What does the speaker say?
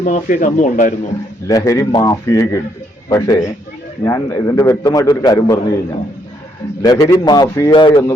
മാഫിയൊക്കെ അന്നും ഉണ്ടായിരുന്നു. ലഹരി മാഫിയൊക്കെ ഉണ്ട്. പക്ഷേ ഞാൻ ഇതിന്റെ വ്യക്തമായിട്ടൊരു കാര്യം പറഞ്ഞു കഴിഞ്ഞാൽ, ലഹരി മാഫിയ എന്ന്